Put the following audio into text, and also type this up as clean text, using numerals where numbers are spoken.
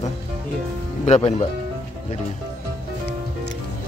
Iya. Berapa ini, Mbak? Jadinya?